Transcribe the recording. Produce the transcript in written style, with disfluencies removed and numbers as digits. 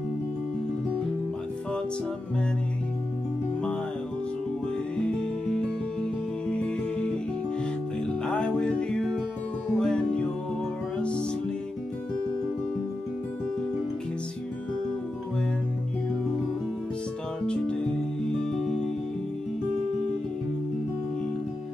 My thoughts are many miles away. They lie with you when you're asleep, and kiss you when you start your day.